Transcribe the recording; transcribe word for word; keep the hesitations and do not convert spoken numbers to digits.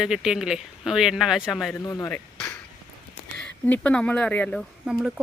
കിട്ടിയെങ്കിലേ ഒരു എണ്ണ കാച്ചാമായിരുന്നു എന്ന് പറയും. പിന്നെ ഇപ്പം നമ്മൾ അറിയാമല്ലോ, നമ്മൾ.